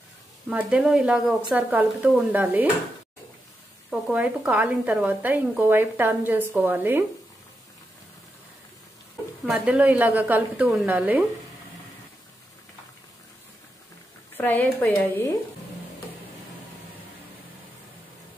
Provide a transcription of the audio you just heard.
మధ్యలో ఇలాగ ఒకసారి కలుపుతూ ఉండాలి. ఒకవైపు కాలిన తర్వాత ఇంకోవైపు టర్న్ చేసుకోవాలి. మధ్యలో ఇలాగ కలుపుతూ ఉండాలి. ఫ్రై అయిపోయాయి.